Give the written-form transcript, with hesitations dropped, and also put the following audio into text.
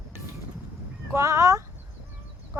Kwa.